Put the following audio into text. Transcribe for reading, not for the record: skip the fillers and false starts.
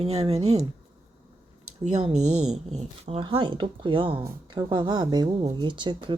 왜냐하면은 위험이 are high, 높고요. 결과가 매우 예측.